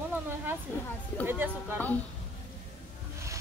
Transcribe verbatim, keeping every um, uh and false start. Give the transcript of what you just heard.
No, no es ácido, es de azucarón.